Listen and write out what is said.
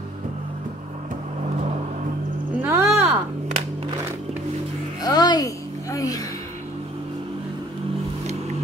No. Ay, ay.